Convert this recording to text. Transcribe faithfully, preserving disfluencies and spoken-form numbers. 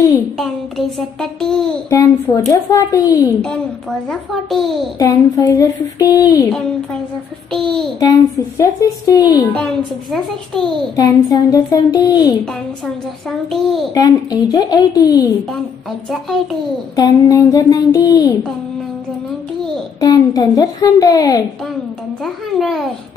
Ten three za thirty. Ten four za forty. Ten four za forty. Ten five za fifty. Ten five za fifty. Ten six za sixty. Ten six za sixty. Ten seven za seventy. Ten seven za seventy. Ten eight za eighty. Ten eight za eighty. Ten nine za ninety. Ten nine za ninety. Ten ten za hundred. Ten ten za hundred.